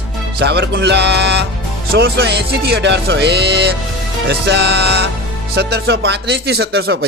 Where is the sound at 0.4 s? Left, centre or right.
Right.